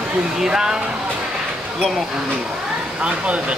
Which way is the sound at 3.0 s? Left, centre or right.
Right.